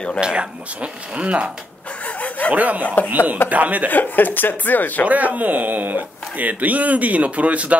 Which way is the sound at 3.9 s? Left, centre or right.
Left.